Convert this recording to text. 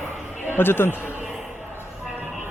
어쨌든.